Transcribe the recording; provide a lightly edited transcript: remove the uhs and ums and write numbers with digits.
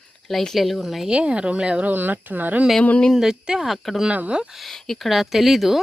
లైట్లు వెలుగున్నాయి. ఆ రూమ్లో ఎవరో ఉన్నట్టున్నారు. మేము ఉండింది అయితే అక్కడ ఉన్నాము, ఇక్కడ తెలీదు.